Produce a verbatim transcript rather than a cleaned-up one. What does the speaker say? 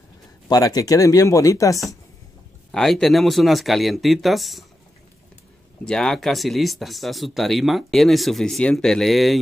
Para que queden bien bonitas. Ahí tenemos unas calientitas. Ya casi listas. Está su tarima. Tiene suficiente leña.